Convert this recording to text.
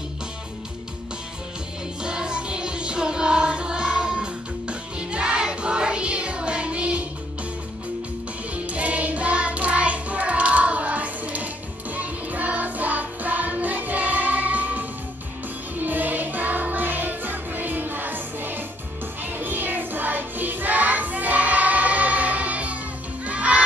Jesus came to show God's love. He died for you and me. He paid the price for all our sin, and he rose up from the dead. He made the way to bring us in, and here's what Jesus said.